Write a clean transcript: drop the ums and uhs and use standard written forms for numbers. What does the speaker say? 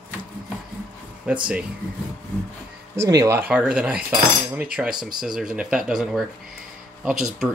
Let's see. This is gonna be a lot harder than I thought. Here, let me try some scissors, and if that doesn't work, I'll just brute